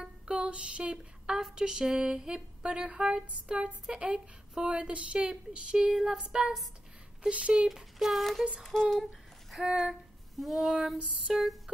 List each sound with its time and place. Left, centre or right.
0.0 s a sound: centre
3.4 s speech: centre
7.2 s speech: right
7.7 s child singing: centre
8.7 s speech: centre
9.8 s female singing: centre
11.3 s a sound: centre